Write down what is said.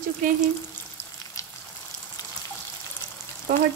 चुके हैं। बहुत।